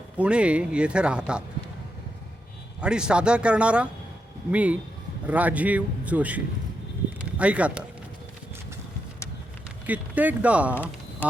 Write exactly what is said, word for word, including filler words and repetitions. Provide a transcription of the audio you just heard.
पुणे येथे राहतात आणि सादर करणारा मी राजीव जोशी. ऐका तर. कित्येकदा.